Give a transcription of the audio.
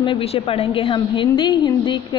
में विषय पढ़ेंगे हम हिंदी। हिंदी।